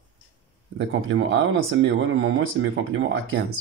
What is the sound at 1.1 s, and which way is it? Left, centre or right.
Speech, right.